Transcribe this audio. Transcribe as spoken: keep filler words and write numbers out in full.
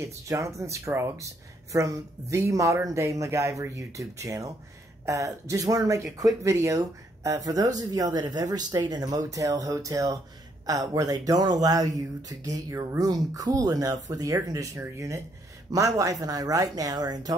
It's Jonathan Scroggs from the Modern Day MacGyver YouTube channel. Uh, just wanted to make a quick video uh, for those of y'all that have ever stayed in a motel, hotel, uh, where they don't allow you to get your room cool enough with the air conditioner unit. My wife and I right now are in